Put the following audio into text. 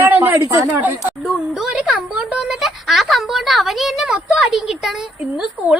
ഡുണ്ടു ഒരു കമ്പൗണ്ട് വന്നിട്ട് ആ കമ്പൗണ്ട് അവന് തന്നെ മൊത്തം അടിയും കിട്ടണ്. ഇന്ന് സ്കൂളിൽ.